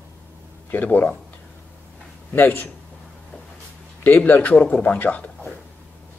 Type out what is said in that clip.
Gedib ora. Nə üçün? Deyiblər ki, ora qurbangahdır.